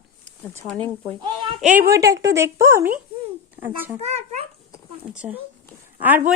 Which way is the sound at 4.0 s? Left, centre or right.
Right.